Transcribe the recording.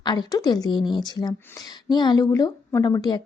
আর একটু তেল দিয়ে নিয়েছিলাম। নিয়ে আলুগুলো মোটামুটি এক